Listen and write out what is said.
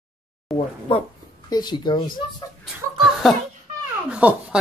Whoa, here she goes. She took off my head. Oh my.